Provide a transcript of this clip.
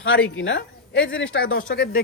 ভারী কিনা, এই জিনিসটা দর্শকের।